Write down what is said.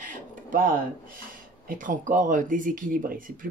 Pas être encore déséquilibré. C'est plus